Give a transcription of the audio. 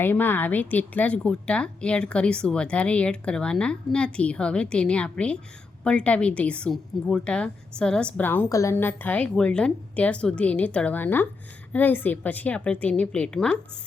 કઢાઈમાં આવે તેટલા જ ગોટા એડ કરીશું, વધારે એડ કરવાના નથી. હવે તેને આપણે પલટાવી દઈશું. ગોટા સરસ બ્રાઉન કલરના થાય, ગોલ્ડન, ત્યાર સુધી એને તળવાના રહેશે. પછી આપણે તેને પ્લેટમાં.